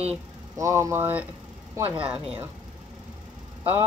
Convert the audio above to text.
Walmart, what have you.